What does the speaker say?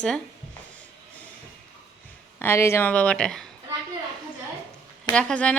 আর এই যে আমার বাবাটা রাখা যায় না।